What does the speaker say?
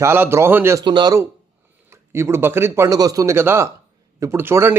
చాలా ద్రోహం చేస్తున్నారు. ఇప్పుడు బక్రీద్ పండుగ వస్తుంది కదా, ఇప్పుడు చూడండి.